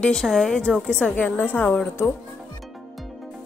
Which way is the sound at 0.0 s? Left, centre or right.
Centre.